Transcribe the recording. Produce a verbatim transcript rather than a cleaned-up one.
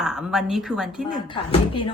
สาม วันนี้คือวันที่หนึ่งค่ะพี่พี่